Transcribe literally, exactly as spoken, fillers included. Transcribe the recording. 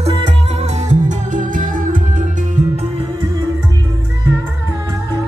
Merana tersiksa.